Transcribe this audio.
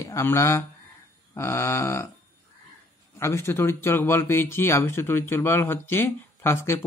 আমরা আবিষ্ট তড়িৎচালক বল পেয়েছি। আবিষ্ট তড়িৎচালক বল হচ্ছে ফ্লাস্কের।